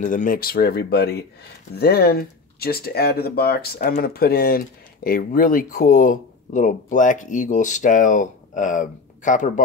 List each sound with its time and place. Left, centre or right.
0.0 s speech: left